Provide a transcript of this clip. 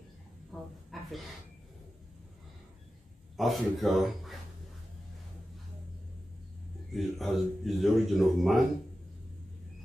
Of Africa? Africa is the origin of man.